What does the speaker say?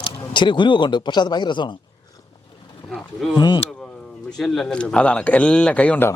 ചെറിയ കുരുവൊക്കെ ഉണ്ട്, പക്ഷെ അത് ഭയങ്കര രസമാണ്. മെഷീനിലല്ലല്ലോ. അതാണ്, എല്ലാം കൈ കൊണ്ടാണ്.